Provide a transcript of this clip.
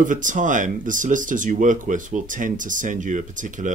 Over time, the solicitors you work with will tend to send you a particular